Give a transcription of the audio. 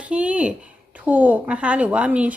ที่ถูกนะคะ หรือว่ามี